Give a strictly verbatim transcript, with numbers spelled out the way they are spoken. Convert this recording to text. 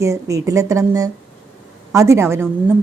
വീട്ടിലെത്തണമെന്ന്. അതിനവനൊന്നും.